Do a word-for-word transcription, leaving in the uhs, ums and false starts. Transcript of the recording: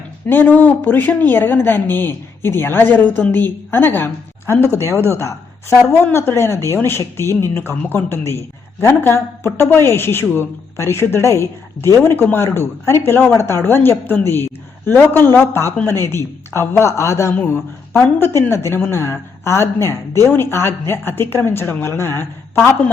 నేను పురుషుణ్ణి ఎరగని దాన్ని, ఇది ఎలా జరుగుతుంది అనగా, అందుకు దేవదూత, సర్వోన్నతుడైన దేవుని శక్తి నిన్ను కమ్ముకుంటుంది గనుక పుట్టబోయే శిశువు పరిశుద్ధుడై దేవుని కుమారుడు అని పిలువబడతాడు అని చెప్తుంది. లోకంలో పాపం అనేది అవ్వ ఆదాము పండు తిన్న దినమున ఆజ్ఞ, దేవుని ఆజ్ఞ అతిక్రమించడం వలన పాపం.